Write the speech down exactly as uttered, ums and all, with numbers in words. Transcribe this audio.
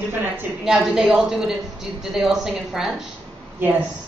Different activities. Now, do they all do it in, do, do they all sing in French? Yes.